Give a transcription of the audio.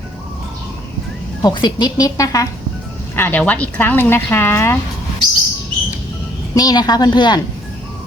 60 นิดๆนะคะ เดี๋ยววัดอีกครั้งหนึ่งนะคะ นี่นะคะเพื่อนๆ